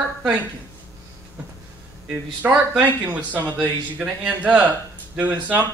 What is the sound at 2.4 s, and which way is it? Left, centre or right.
A man's voice, right.